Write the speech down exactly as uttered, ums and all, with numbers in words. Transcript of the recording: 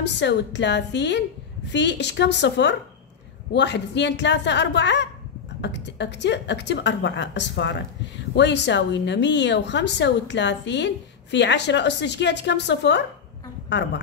خمسة وثلاثين في إيش كم صفر؟ واحد اثنين ثلاثة أربعة، أكتب أكتب أربعة أصفارة، ويساوي لنا مية وخمسة وثلاثين في عشرة أس إيش قد كم صفر؟ أربعة.